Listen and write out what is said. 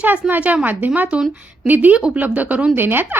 शासनाच्या माध्यमातून निधी उपलब्ध करून देण्यात.